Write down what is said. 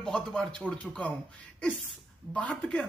बहुत बार छोड़ चुका हूं। इस बात के।